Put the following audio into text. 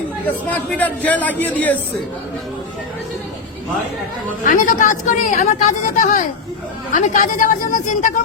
Smart meter যে লাগিয়ে দিয়ে এসছে। আমি তো কাজ করি, আমার কাজে যেতে হয়। আমি কাজে যাওয়ার জন্য চিন্তা করব।